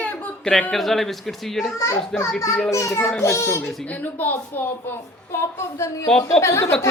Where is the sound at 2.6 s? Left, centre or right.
Left.